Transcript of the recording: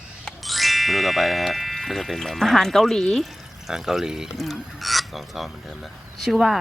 เมนูต่อไปนะฮะก็จะเป็นมาม่า อาหารเกาหลี อาหารเกาหลี สองซองเหมือนเดิมนะ ชื่อว่า